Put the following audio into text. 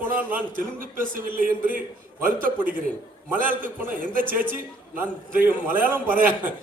போனால் நான் தெலுங்கு பேசவில்லை என்று வருத்தப்படுகிறேன். மலையாளத்துக்கு போனால் எந்த சேச்சி நான் மலையாளம் பறைய.